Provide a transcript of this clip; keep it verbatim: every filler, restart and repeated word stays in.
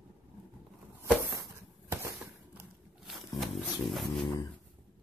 Let's see here.